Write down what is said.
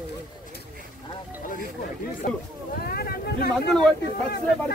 ఈ మందులు కొట్టి.